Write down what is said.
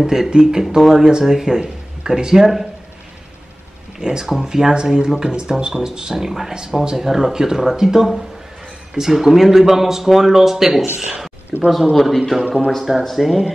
De ti, que todavía se deje de acariciar. Es confianza y es lo que necesitamos con estos animales. Vamos a dejarlo aquí otro ratito, que siga comiendo, y vamos con los tegus. ¿Qué pasó, gordito? ¿Cómo estás, eh?